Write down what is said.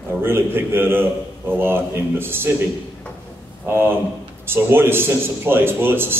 I really picked that up a lot in Mississippi. So what is sense of place? Well, it's a